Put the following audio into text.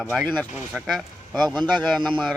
ಬಾಗಿ ನರಸಾಪುರ ಸಾಕ. ಅವಾಗ ಬಂದಾಗ ನಮ್ಮ.